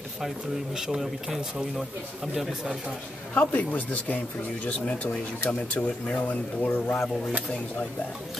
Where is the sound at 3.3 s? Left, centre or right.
Left.